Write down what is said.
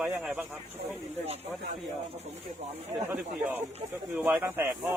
ไว้ยังไงบ้างครับ ข้อ 14ออก เด็ดข้อ14ออก ก็คือไว้ตั้งแต่ข้อ